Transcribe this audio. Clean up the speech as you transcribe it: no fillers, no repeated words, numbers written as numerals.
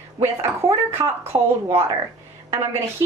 with a quarter cup cold water. And I'm going to heat